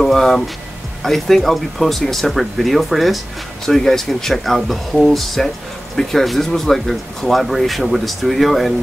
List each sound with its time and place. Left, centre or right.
0.0 s speech: centre